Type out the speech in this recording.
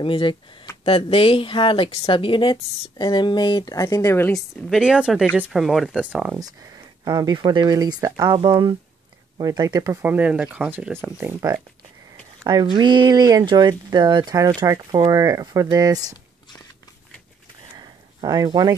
Music, that they had like subunits and then made, I think they released videos or they just promoted the songs before they released the album, or like they performed it in their concert or something. But I really enjoyed the title track for this. I want to